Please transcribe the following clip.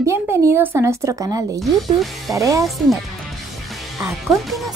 Bienvenidos a nuestro canal de YouTube Tareas Inepa. A continuación.